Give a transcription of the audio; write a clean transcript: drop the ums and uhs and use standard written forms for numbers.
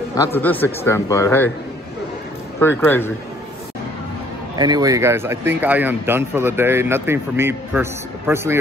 Not to this extent, but hey, pretty crazy. Anyway, you guys, I think I am done for the day. Nothing for me personally.